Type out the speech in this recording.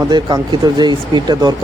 আমাদের কাঙ্ক্ষিত যে স্পিডটা দরকার।